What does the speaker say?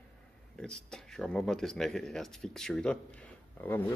Jetzt schauen wir mal das neue Erstfix schon wieder. Aber muss.